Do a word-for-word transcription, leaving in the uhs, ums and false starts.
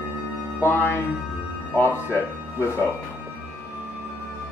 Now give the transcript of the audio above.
Fine offset litho.